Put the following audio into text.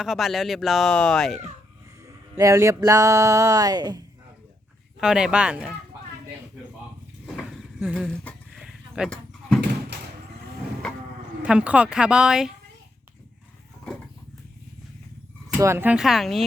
เข้าบ้านแล้วเรียบร้อย แล้วเรียบร้อย เข้าในบ้านนะ ก็ ทำคอกคาร์บอย ส่วนข้างๆนี้